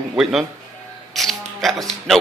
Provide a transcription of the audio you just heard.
Waiting on? Atlas, no.